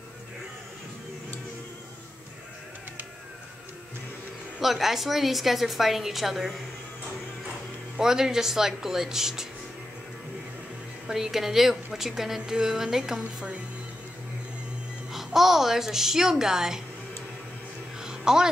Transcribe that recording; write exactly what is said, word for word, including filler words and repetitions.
Look, I swear these guys are fighting each other. Or they're just like glitched. What are you gonna do? What you gonna do when they come for you? Oh, there's a shield guy. I wanna